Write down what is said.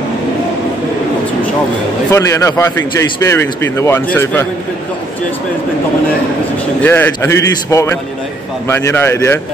Not too sure, really. Funnily enough, I think Jay Spearing's been the one so far. Jay Spearing's been dominating the position. Yeah, and who do you support, man? Man United fan. Man United, yeah.